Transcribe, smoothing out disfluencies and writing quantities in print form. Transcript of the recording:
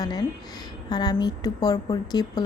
জানেন। আর আমি একটু পর পর গিয়ে।